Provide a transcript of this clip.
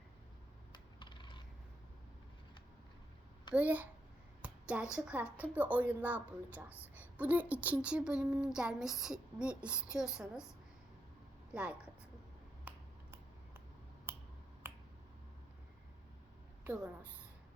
Böyle gerçek hayatta bir oyunlar bulacağız. Bunun ikinci bölümünün gelmesini istiyorsanız like atın. Durunuz.